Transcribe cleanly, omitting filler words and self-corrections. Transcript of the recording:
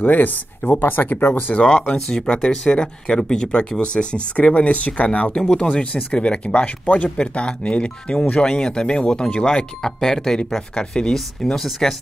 Inglês, eu vou passar aqui para vocês, ó, antes de ir para a terceira, quero pedir para que você se inscreva neste canal. Tem um botãozinho de se inscrever aqui embaixo, pode apertar nele. Tem um joinha também, um botão de like, aperta ele para ficar feliz. E não se esqueça.